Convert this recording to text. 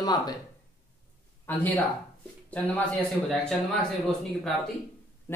पे अंधेरा, चंद्रमा से ऐसे हो जाएगा, चंद्रमा से रोशनी की प्राप्ति।